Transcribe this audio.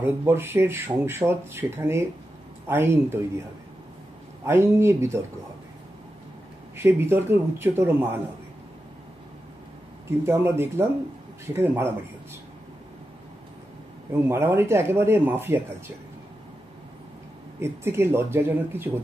ভারতবর্ষের সংসদ, সেখানে আইন তৈরি হবে, আইন নিয়ে বিতর্ক হবে, সে বিতর্কের উচ্চতর মান হবে। কিন্তু আমরা দেখলাম সেখানে মারামারি হচ্ছে, এবং মারামারিটা একেবারে মাফিয়া কালচার। এর থেকে লজ্জাজনক কিছু হতে